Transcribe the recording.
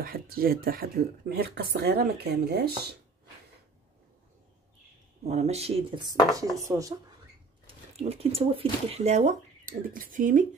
واحد جهد واحد المعلقة صغيرة ما كاملاش، وراه ماشي ديال ماشي الصوجه، ولكن تا هو في ديك الحلاوة وديك ال fumé.